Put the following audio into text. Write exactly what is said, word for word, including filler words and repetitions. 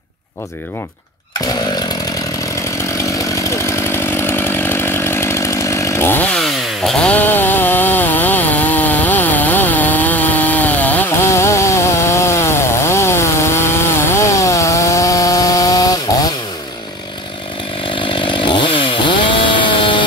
Azért van.